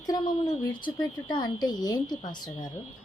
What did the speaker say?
అతిక్రమములు విడిచిపెట్టుట అంటే ఏంటి పాస్టర్ గారు?